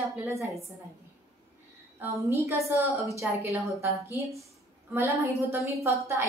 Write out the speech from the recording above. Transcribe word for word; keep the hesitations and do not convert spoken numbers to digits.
आपल्याला जायचं नाही. मी कसं विचार केला होता की मला माहीत होतं मी फक्त.